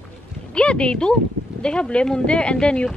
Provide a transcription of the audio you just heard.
Yeah, they do. They have lemon there, and then you